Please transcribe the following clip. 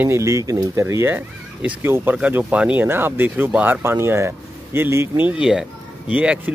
नहीं, लीक नहीं कर रही है। इसके ऊपर का जो पानी है ना, आप देख रहे हो बाहर पानी आया है, ये लीक नहीं किया है, ये एक्चुअली।